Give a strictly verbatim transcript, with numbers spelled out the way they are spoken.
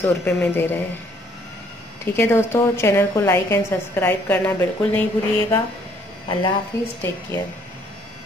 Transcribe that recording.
सौ रुपये में दे रहे हैं। ठीक है दोस्तों, चैनल को like and subscribe करना बिल्कुल नहीं भूलिएगा। अल्लाह हाफिज़, टेक केयर।